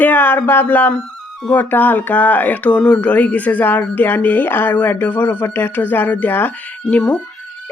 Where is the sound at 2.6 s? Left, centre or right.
Left.